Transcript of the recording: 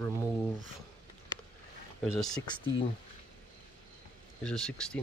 Remove, there's a 16